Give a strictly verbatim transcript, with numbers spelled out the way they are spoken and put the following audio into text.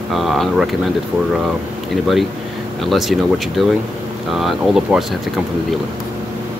Uh, I don't recommend it for uh, anybody unless you know what you're doing. Uh, and all the parts have to come from the dealer.